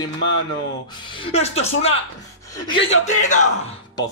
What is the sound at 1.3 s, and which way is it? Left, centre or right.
Speech, left.